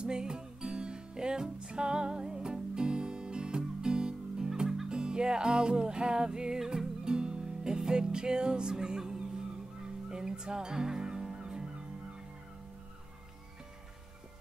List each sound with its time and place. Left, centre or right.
0.0 s music: right
6.6 s music: centre
7.1 s music: right